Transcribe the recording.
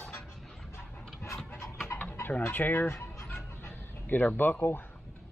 Turn our chair, get our buckle.